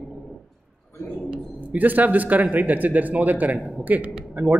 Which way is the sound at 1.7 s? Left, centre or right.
Right.